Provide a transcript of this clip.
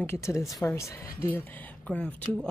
Get to this first deal. Grab two.